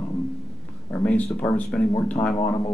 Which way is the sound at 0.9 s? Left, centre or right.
Centre.